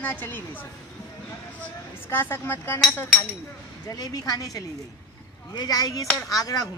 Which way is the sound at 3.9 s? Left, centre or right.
Left.